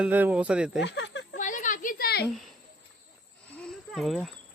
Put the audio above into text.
पावसात येत आहे. माझ्या काकीच आहे. हे बघा.